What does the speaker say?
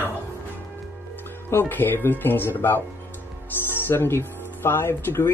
Okay, everything's at about 75 degrees.